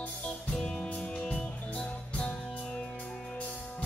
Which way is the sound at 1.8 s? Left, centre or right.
Left.